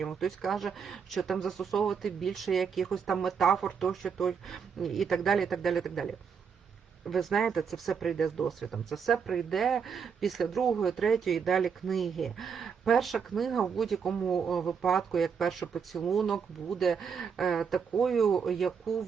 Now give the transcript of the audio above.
Хтось каже, що там застосовувати більше якихось там метафор, тощо, то і так далі, і так далі, і так далі. Ви знаєте, це все прийде з досвідом, це все прийде після другої, третьої і далі книги. Перша книга в будь-якому випадку, як перший поцілунок, буде такою, яку